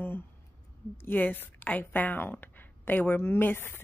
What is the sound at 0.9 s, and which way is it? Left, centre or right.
Speech, left.